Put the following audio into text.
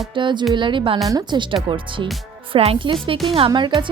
একটা জুয়েলারি বানানোর চেষ্টা করছি। ফ্র্যাঙ্কলি স্পিকিং, আমার কাছে